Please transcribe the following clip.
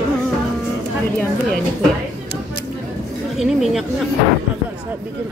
Udah diambil ya ini ya. Ini minyaknya agak bikin.